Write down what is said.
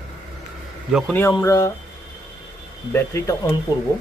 যখনই আমরা ব্যাটারিটা অন করব,